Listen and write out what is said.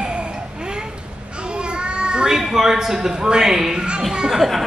Three parts of the brain.